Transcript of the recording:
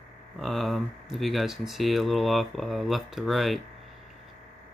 If you guys can see, a little off left to right.